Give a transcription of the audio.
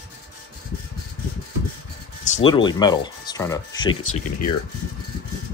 It's literally metal. I was trying to shake it so you can hear.